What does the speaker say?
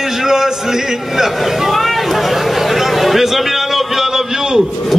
Jocelyne. Mes amis, I love you, I love you.